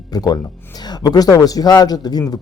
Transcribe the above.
Прикольно. Використовую свій гаджет, він.